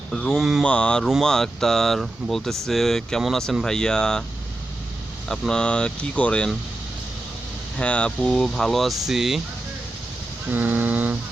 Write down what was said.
রুমা আক্তার বলতেছে, কেমন আছেন ভাইয়া, আপনার কি করেন? হ্যাঁ আপু, ভালো আছি।